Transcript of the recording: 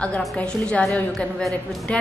अगर आप कैजुअली जा रहे हो, you can wear it with.